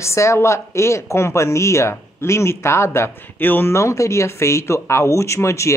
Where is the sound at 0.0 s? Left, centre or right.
Left.